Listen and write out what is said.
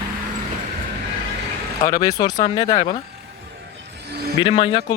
Arabaya sorsam ne der bana? Benim manyak.